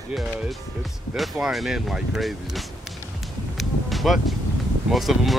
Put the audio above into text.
Yeah, they're flying in like crazy, but most of them